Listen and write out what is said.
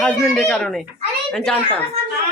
হাজবেন্ডের কারণে, আমি জানতাম।